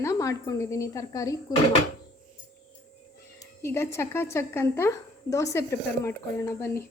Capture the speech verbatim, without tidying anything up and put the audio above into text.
ಮಾಡ್ಕೊಂಡಿದ್ದೀನಿ, ತರಕಾರಿ ಕುರ್ಮ. ಈಗ ಚಕ ಚಕ್ ಅಂತ ದೋಸೆ ಪ್ರಿಪೇರ್ ಮಾಡ್ಕೊಳ್ಳೋಣ ಬನ್ನಿ.